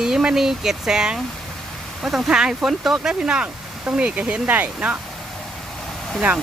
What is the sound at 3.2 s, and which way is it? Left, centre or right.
Speech, centre.